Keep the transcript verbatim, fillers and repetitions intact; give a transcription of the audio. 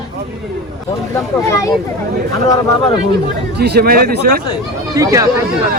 কিসে মেরে দিছে? ঠিক আছে।